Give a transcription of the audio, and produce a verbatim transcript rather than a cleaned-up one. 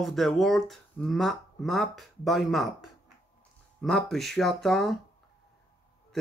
Of the World Ma- Map by Map. Mapy świata.